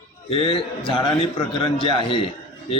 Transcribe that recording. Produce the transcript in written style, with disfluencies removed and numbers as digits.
हे झाडाणी प्रकरण जे आहे हे.